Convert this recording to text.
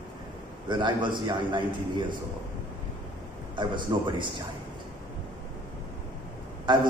When I was young, 19 years old, I was nobody's child. I